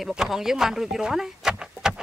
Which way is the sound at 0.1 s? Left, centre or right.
Centre.